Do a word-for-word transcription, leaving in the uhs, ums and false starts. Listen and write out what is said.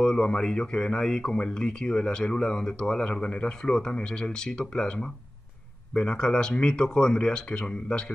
Lo amarillo que ven ahí como el líquido de la célula donde todas las organelas flotan, ese es el citoplasma. Ven acá las mitocondrias, que son las que